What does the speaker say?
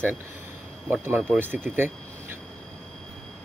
বর্তমান পরিস্থিতিতে।